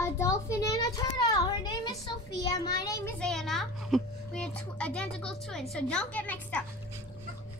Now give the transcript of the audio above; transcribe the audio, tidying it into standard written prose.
A dolphin and a turtle. Her name is Sophia. My name is Anna. We are identical twins, so don't get mixed up.